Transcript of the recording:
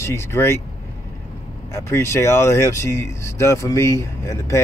She's great. I appreciate all the help she's done for me in the past.